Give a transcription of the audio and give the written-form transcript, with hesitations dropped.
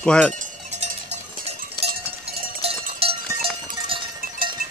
Go ahead.